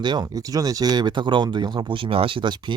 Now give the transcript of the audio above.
이거 기존에 제 메타그라운드 영상을 보시면 아시다시피.